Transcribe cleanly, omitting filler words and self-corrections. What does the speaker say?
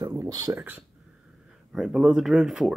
That little 6. Right below the dreaded 4.